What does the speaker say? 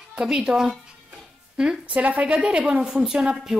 Capito? Mm? Se la fai cadere poi non funziona più.